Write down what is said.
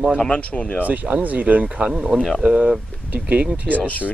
Kann man schon, ja. Sich ansiedeln kann. Und die Gegend hier ist